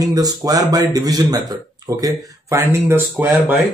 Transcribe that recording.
The square by division method. Okay, finding the square by